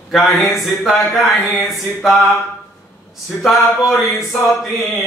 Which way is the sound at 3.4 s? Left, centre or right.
Centre.